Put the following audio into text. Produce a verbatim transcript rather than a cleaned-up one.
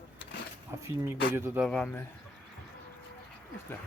A filmik będzie dodawany. Myślę.